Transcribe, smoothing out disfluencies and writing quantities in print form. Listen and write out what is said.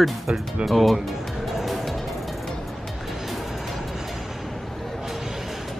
Third floor. Oo.